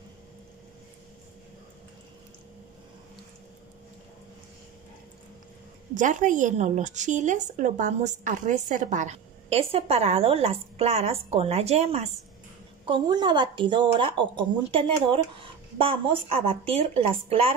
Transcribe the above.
Ya relleno los chiles, los vamos a reservar. He separado las claras con las yemas. Con una batidora o con un tenedor vamos a batir las claras.